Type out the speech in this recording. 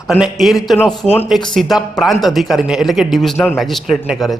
અને એ રીતેનો ફોન એક સીધા પ્રાંત અધિકારીને, એટલે કે ડિવિઝનલ મેજિસ્ટ્રેટને કરે.